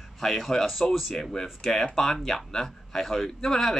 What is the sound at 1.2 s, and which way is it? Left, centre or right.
Speech, centre.